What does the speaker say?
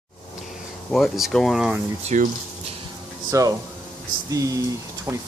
What is going on, YouTube? So, it's the 24th.